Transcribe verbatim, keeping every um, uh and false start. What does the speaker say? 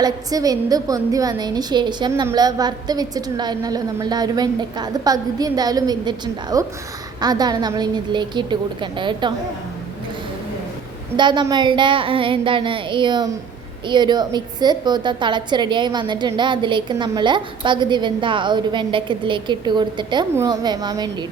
തിളച്ച് വെന്ത് പൊന്തി വന്നതിന് ശേഷം നമ്മൾ വറുത്ത് വെച്ചിട്ടുണ്ടായിരുന്നല്ലോ നമ്മളുടെ ആ ഒരു വെണ്ടയ്ക്ക, അത് പകുതി എന്തായാലും വെന്തിട്ടുണ്ടാവും. അതാണ് നമ്മളിനി ഇതിലേക്ക് ഇട്ട് കൊടുക്കേണ്ടത് കേട്ടോ. ഇതാ നമ്മളുടെ എന്താണ് ഈ ഈ ഒരു മിക്സ് ഇപ്പോൾ തിളച്ച് റെഡിയായി വന്നിട്ടുണ്ട്. അതിലേക്ക് നമ്മൾ പകുതി വെന്ത ആ ഒരു വെണ്ടയ്ക്ക ഇതിലേക്ക് ഇട്ട് കൊടുത്തിട്ട് മുഴുവൻ വേവാൻ വേണ്ടിയിട്ട്.